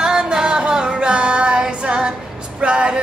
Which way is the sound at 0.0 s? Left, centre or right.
Centre.